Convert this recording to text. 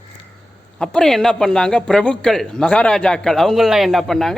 அப்புறம் என்ன பண்ணாங்க, பிரபுக்கள், மகாராஜாக்கள் அவங்களாம் என்ன பண்ணாங்க,